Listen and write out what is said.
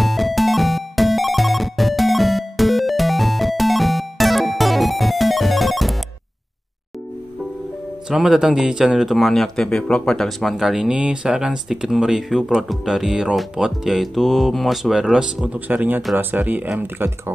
Selamat datang di channel YouTube Maniak Tempe Vlog. Pada kesempatan kali ini saya akan sedikit mereview produk dari robot, yaitu mouse wireless. Untuk serinya adalah seri M330.